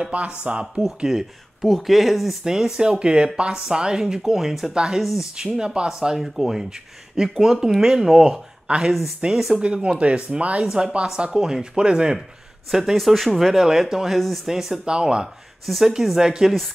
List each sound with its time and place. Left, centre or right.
0.1 s speech: right
0.8 s speech: centre
2.4 s speech: centre
8.6 s speech: centre
12.9 s speech: centre
14.5 s speech: centre
15.6 s speech: centre